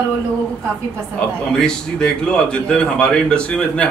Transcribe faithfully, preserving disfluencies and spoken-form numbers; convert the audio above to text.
Role लोगों को काफी पसंद आया। अब अमरीश जी देख लो, आप जितने भी हमारे इंडस्ट्री में इतने।